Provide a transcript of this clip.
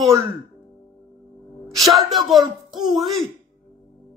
Gaulle. Charles de Gaulle kouri.